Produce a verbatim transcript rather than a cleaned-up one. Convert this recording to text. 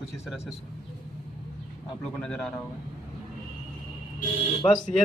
कुछ इस तरह से आप लोग को नज़र आ रहा होगा। तो बस ये।